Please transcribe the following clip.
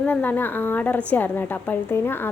എന്താണ് ആടിറച്ചിയായിരുന്നു കേട്ടോ. അപ്പോഴത്തേന്.